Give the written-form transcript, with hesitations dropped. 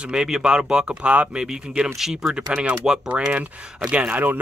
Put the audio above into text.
Maybe about $1 a pop. Maybe you can get them cheaper depending on what brand. Again, I don't know.